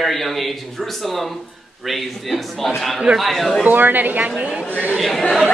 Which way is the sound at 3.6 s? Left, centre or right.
Right.